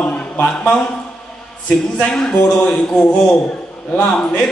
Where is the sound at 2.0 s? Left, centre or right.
Centre.